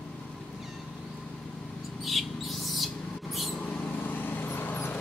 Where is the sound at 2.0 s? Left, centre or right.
Centre.